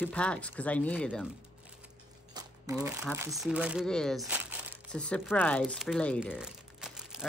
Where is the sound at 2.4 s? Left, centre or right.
Centre.